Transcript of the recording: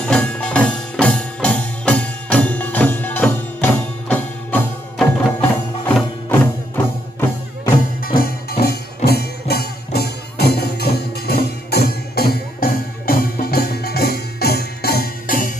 (no speech)